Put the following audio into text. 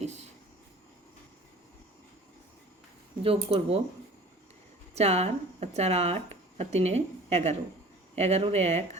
যোগ করব 4 আর 4 8 আর 3 11, 11-র 1।